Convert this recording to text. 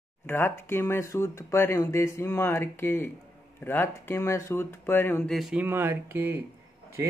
रात के मैं सूत परेंव देसी मार के, रात के मैं सूत परेंव देसी मार के।